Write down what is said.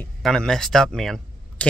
Kind of messed up, man.